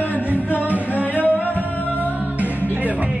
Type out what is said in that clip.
하는 건가요? 2절만.